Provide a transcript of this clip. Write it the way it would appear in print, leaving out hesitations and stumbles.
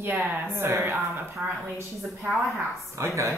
Yeah, so apparently she's a powerhouse. Okay.